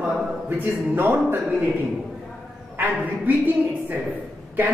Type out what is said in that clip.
Which is non-terminating and repeating itself can